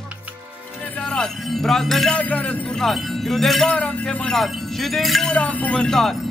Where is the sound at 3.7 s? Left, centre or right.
Centre.